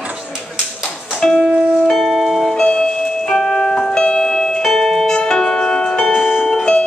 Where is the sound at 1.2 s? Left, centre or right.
Centre.